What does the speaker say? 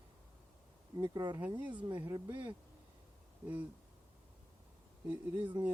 Мікроорганізми, гриби, різні.